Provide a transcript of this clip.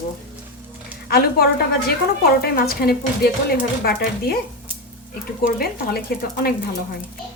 আলু পরোটা বা যে কোনো পরোটায় মাঝখানে পুর দিয়ে করলে এভাবে বাটার দিয়ে একটু করবেন, তাহলে খেতে অনেক ভালো হয়।